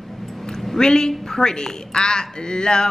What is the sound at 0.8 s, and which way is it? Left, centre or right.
A woman's voice, left.